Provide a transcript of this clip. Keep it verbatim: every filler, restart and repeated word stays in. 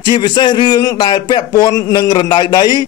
ជាពិសេសរឿងដែលពាក់ព័ន្ធនឹងរណ្ដៅដី។